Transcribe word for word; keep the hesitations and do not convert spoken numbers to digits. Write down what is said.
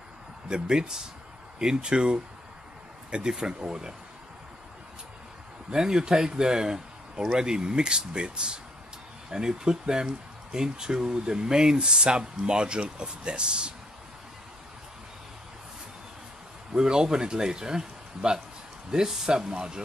the bits into a different order. Then you take the already mixed bits and you put them into the main sub-module of this. We will open it later, but this sub-module